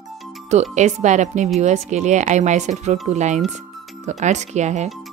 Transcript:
तो इस बार अपने व्यूअर्स के लिए I myself wrote 2 lines. तो अर्ज किया है।